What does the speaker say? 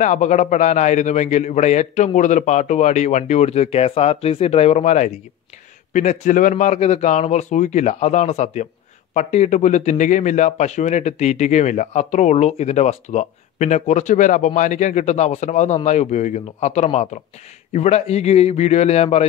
അപകടപ്പെടാനായിരുന്നുവെങ്കിൽ ഇവിടെ ഏറ്റവും കൂടുതൽ പാട്ടുപാടി വണ്ടി ഓടിച്ചത് KSRTC ഡ്രൈവർമാരായിരിക്കും. പിന്നെ ചിലവന്മാർക്ക് ഇത് കാണുമ്പോൾ സൂഹിക്കില്ല, അതാണ് സത്യം. പട്ടിയിട്ട് പുല്ല് തിന്നുകയുമില്ല, പശുവിനിട്ട് തീറ്റുകയുമില്ല, അത്രേ ഉള്ളൂ ഇതിന്റെ വസ്തുത. പിന്നെ കുറച്ചു പേർ അപമാനിക്കാൻ കിട്ടുന്ന അവസരം അത് നന്നായി ഉപയോഗിക്കുന്നു, അത്രമാത്രം. ഇവിടെ ഈ വീഡിയോയിൽ ഞാൻ പറയുന്നത്.